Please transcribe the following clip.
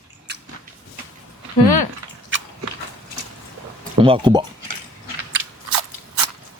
อืม ว่ากูบอก